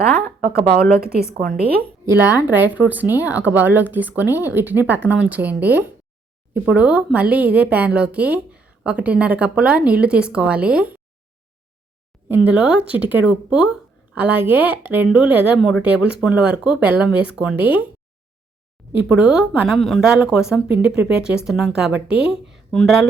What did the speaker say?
ఒక బౌల్లోకి తీసుకోండి. ఇలా డ్రై ఫ్రూట్స్ని ఒక బౌల్లోకి తీసుకొని వీటిని పక్కన ఉంచేయండి. ఇప్పుడు మళ్ళీ ఇదే ప్యాన్లోకి 1.5 కప్పుల నీళ్లు తీసుకోవాలి. ఇందులో చిటికెడు ఉప్పు, అలాగే 2 లేదా 3 టేబుల్ స్పూన్ల వరకు బెల్లం వేసుకోండి. ఇప్పుడు మనం ఉండ్రాళ్ళ కోసం పిండి ప్రిపేర్ చేస్తున్నాం కాబట్టి ఉండ్రాళ్ళు.